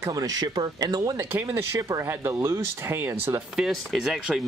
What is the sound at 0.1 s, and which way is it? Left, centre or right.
Speech, right.